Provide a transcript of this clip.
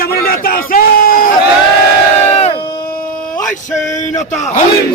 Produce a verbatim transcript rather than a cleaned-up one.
আমার নেতা আছে, ওই সেই নেতা।